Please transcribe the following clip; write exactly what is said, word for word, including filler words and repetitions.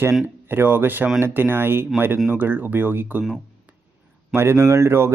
രോഗശമനത്തിനായി മരുന്നുകൾ ഉപയോഗിക്കുന്നു. മരുന്നുകൾ രോഗ.